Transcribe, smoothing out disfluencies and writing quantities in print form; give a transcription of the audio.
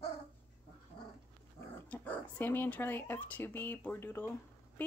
Sammy and Charlie F2B Bordoodle.